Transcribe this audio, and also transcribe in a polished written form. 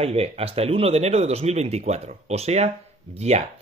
Y B hasta el 1 de enero de 2024, o sea, ya.